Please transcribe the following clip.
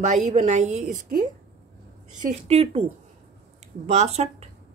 लंबाई बनाइए इसकी 62, 62।